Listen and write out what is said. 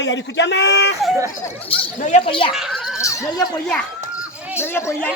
அடி குட்டியாமா, மெய்ய பொய்யா, மெய்ய பொய்யா, மெய்ய பொய்யா.